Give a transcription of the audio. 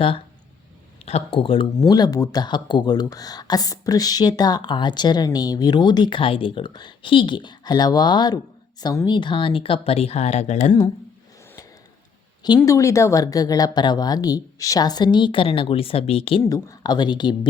ಹಕ್ಕುಗಳು, ಮೂಲಭೂತ ಹಕ್ಕುಗಳು, ಅಸ್ಪೃಶ್ಯತಾ ಆಚರಣೆ ವಿರೋಧಿ ಕಾಯ್ದೆಗಳು, ಹೀಗೆ ಹಲವಾರು ಸಂವಿಧಾನಿಕ ಪರಿಹಾರಗಳನ್ನು ಹಿಂದುಳಿದ ವರ್ಗಗಳ ಪರವಾಗಿ ಶಾಸನೀಕರಣಗೊಳಿಸಬೇಕೆಂದು ಅವರಿಗೆ.